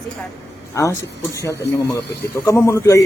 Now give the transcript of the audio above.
Konsehal. Si konsehal ta inyo nga maeapit dito. Kamo man it